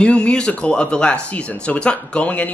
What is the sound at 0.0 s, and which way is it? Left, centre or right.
A man's voice, centre.